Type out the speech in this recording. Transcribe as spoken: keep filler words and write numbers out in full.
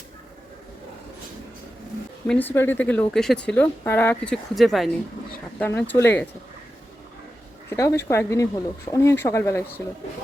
Municipality থেকে লোক এসেছিল, তারা কিছু খুঁজে পায়নি, সাপটা মানে চলে গেছে। সেটাও বেশ কয়েকদিনই হলো, অনেক সকালবেলা এসেছিলো।